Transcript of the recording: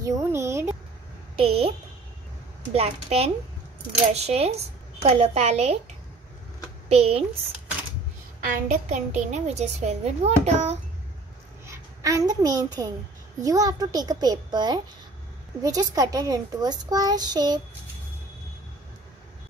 You need tape, black pen, brushes, color palette, paints and a container which is filled with water. And the main thing, you have to take a paper which is cut into a square shape.